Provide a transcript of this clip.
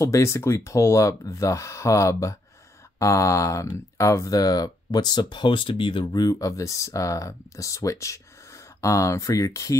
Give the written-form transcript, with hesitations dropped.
Will basically pull up the hub of the what's supposed to be the root of this the switch. For your key.